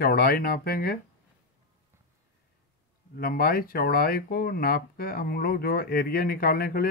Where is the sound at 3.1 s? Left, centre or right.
Left.